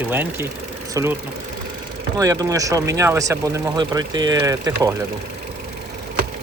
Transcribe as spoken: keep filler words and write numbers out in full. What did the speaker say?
Ціленький, абсолютно. Ну, я думаю, що мінялися, бо не могли пройти техогляду.